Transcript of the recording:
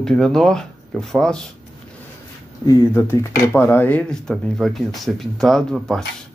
Menor que eu faço, e ainda tem que preparar ele, também vai ser pintado a parte.